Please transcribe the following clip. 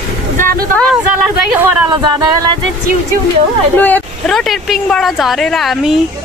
जानु त मजा लाग्छ कि ओह्रालो जाँदा बेला चाहिँ चिउ चिउ हो। रोटेपिङबाट झरेर हामी।